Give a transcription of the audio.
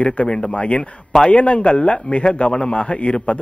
இருக்க வேண்டுமாயின் பயணங்கள்ல மிக கவனமாக இருப்பது.